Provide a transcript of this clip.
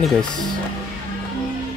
Ini guys.